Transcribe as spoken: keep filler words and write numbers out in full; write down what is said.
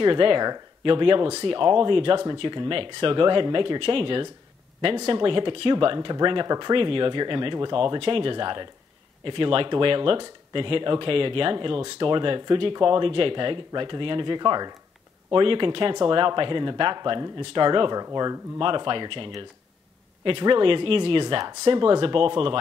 You're there, you'll be able to see all the adjustments you can make. So go ahead and make your changes, then simply hit the Q button to bring up a preview of your image with all the changes added. If you like the way it looks, then hit OK again. It'll store the Fuji quality JPEG right to the end of your card. Or you can cancel it out by hitting the back button and start over or modify your changes. It's really as easy as that, simple as a bowl full of ice.